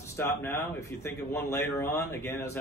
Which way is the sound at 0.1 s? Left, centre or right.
Centre.